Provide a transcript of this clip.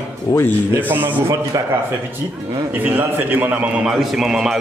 Wi. Lè fanm nan gwo vant, li pa ka fè pitit. Li vin la, li fè demann a Manman Mari, se Manman Mari.